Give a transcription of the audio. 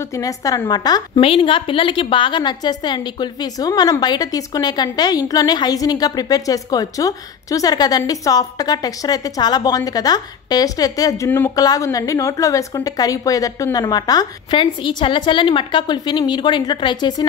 తినేస్తారనమాట. Main గా పిల్లలకి బాగా నచ్చేస్తాయండి కుల్ఫీస్. మనం బయట తీసుకునే కంటే ఇంట్లోనే హైజీనిక్ గా ప్రిపేర్ చేసుకోవచ్చు. చూసారు కదండి, సాఫ్ట్ గా టెక్స్చర్ అయితే చాలా బాగుంది కదా. టేస్ట్ అయితే జున్ను ముక్కలాగా ఉందండి, నోట్లో వేసుకుంటే కరిగిపోయేటట్టు ఉందన్నమాట. ఫ్రెండ్స్, ఈ చల్ల చల్లని మట్కా కుల్ఫీని మీరు కూడా ఇంట్లో ట్రై చేసి